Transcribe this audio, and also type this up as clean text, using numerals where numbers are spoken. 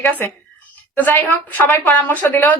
ঠিক আছে? তো যাই হোক, সবাই পরামর্শ দিল।